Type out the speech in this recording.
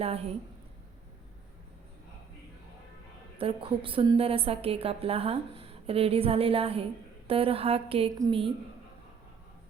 आहे. तर खूप सुंदर असा केक आपला हा रेडी झालेला आहे. तर हा केक मी